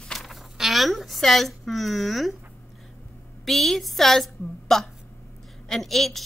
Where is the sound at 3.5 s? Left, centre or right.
Centre.